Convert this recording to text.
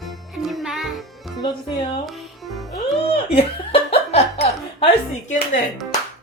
한 입만. 불러주세요. 할 수 있겠네.